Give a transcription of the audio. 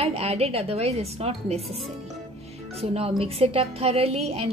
Add it, otherwise it's not necessary. So now mix it up thoroughly and